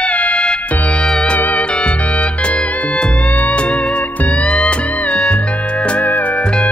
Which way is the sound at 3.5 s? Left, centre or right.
Left.